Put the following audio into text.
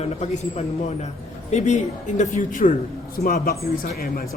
Napag-isipan mo na maybe in the future, sumabak yung isang Eman sa